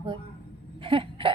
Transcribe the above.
เฮ้ย